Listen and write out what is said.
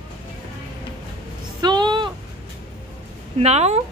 So now